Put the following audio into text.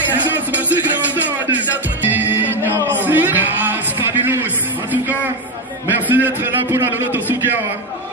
En tout cas, merci d'être là pour la Lolo Tosuki awa.